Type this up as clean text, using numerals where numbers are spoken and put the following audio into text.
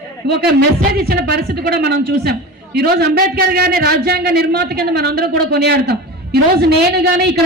ఒక మెసేజ్ ఇచ్చిన పరిస్థితి కూడా మనం చూసాం. ఈ రోజు అంబేద్కర్ గారిని రాజ్యాంగ నిర్మాత కింద మనందరం కూడా కొనియాడతాం. ఈ రోజు నేను కానీ ఇక్కడ